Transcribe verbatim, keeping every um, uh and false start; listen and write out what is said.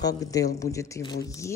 Как Дел будет его есть.